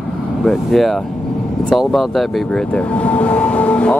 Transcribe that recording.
But yeah, it's all about that baby right there.